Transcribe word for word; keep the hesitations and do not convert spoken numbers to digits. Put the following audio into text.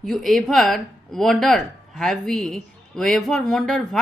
You ever wonder, have you ever wonder?